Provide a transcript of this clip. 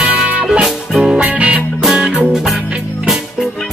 (no speech)